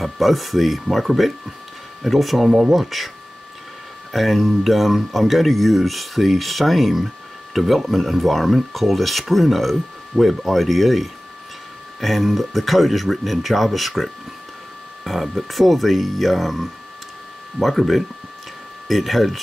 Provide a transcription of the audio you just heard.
both the microbit and also on my watch. And I'm going to use the same development environment called Espruino Web IDE. And the code is written in JavaScript. But for the microbit, it has